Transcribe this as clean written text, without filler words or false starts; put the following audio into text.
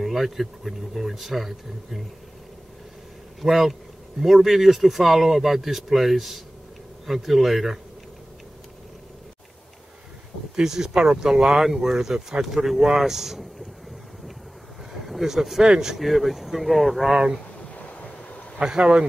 Like it when you go inside. Well, more videos to follow about this place. Until later. This is part of the land where the factory was. There's a fence here, but you can go around. I haven't